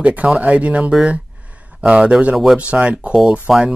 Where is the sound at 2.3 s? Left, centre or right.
Centre.